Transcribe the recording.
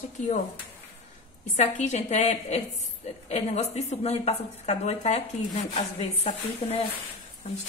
Aqui, ó. Isso aqui, gente, é negócio de suco, né? A gente passa no liquidificador e cai aqui, né? Às vezes, sapica, né?